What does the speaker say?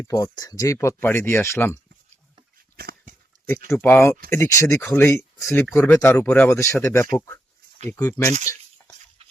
পথ, যেই পথ পাড়ি দিয়ে আসলাম, একটু পা এদিক সেদিক হলেই স্লিপ করবে। তার উপরে আমাদের সাথে ব্যাপক ইকুইপমেন্ট।